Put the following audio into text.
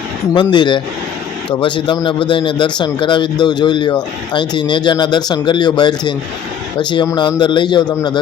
મંદિરે. તો પછી તમને બધાને દર્શન કરાવી જ દઉં, જોઈ લ્યો. અહીંથી નેજાના દર્શન કરી લ્યો બહારથી, પછી હમણાં અંદર લઈ જાઉં તમને.